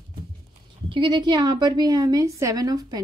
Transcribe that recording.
क्योंकि देखिए यहाँ पर भी है हमें 7 ऑफ।